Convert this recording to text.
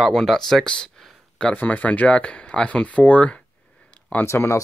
1.6. Got it from my friend Jack. iPhone 4 on someone